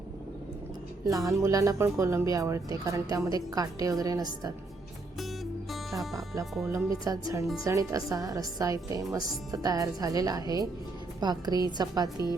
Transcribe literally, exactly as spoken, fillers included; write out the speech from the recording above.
लहान मुलांना पण कोलंबी आवडते, कारण त्यामध्ये काटे वगैरे नसतात. तर आपला कोलंबीचा झणझणीत असा रस्सा इथे मस्त तयार झालेला आहे. भाकरी, चपाती.